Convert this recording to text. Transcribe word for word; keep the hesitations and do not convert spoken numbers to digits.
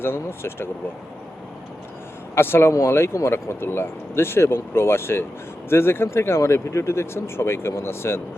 জানানোর চেষ্টা করব। আসসালামু আলাইকুম রহমতুল্লাহ। দেশে এবং প্রবাসে যে যেখান থেকে আমার এই ভিডিওটি দেখছেন সবাই কেমন আছেন?